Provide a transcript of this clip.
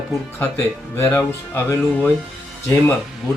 ખાતે વેરહાઉસ આવેલું હોય, જેમાં.